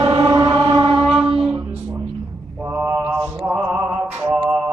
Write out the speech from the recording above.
How about this one? Fa, la, fa.